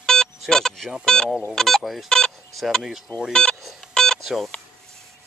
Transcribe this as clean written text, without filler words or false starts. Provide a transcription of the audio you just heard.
See how it's jumping all over the place? 70s, 40s. So.